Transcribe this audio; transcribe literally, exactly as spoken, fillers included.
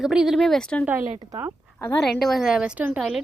அதுக்கப்புறம் இதுலையுமே western toilet தான். அதான் ரெண்டு வெஸ்டர்ன் டாய்லெட்.